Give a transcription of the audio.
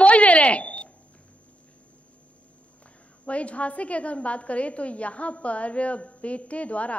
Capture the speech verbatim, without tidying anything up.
बोझ दे रहे हैं। वहीं झांसी की अगर हम बात करें तो यहाँ पर बेटे द्वारा।